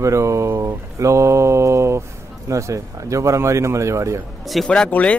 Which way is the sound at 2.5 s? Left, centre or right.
Right.